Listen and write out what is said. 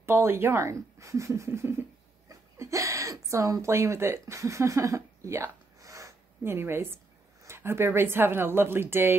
Ball of yarn. So I'm playing with it. Yeah. Anyways, I hope everybody's having a lovely day.